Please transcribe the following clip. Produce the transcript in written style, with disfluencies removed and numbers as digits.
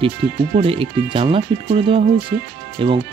ঠিক উপরে একটি জানলা ফিট করে দেওয়া হয়েছে এবং।